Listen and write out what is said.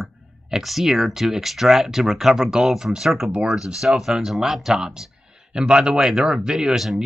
Excire to recover gold from circuit boards of cell phones and laptops. And by the way, there are videos on